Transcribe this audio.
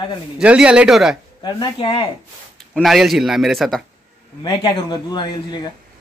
जल्दी आ, लेट हो रहा है। करना क्या है? वो नारियल छीलना है मेरे साथ। मैं क्या करूंगा, तू नारियल छीलेगा।